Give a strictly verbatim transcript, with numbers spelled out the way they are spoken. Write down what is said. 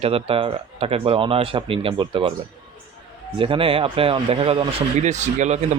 হাজার টাকা টাকা একবার অনায়াসে আপনি ইনকাম করতে পারবেন। যেখানে আপনি দেখা গেল অনেক সময় বিদেশ গেলেও কিন্তু।